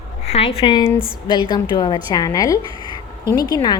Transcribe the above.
Hi friends, welcome to our channel. இன்றைக்கி நாங்கள்